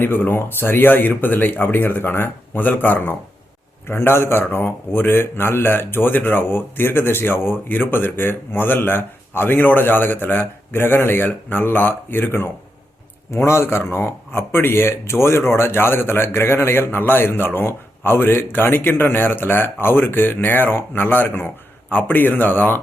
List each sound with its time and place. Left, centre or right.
0.0 s speech: left